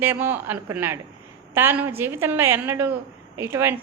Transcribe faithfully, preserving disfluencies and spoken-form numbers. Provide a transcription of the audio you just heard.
అనుకున్నాడు. తాను జీవితంలో ఎన్నడూ ఇటువంటి.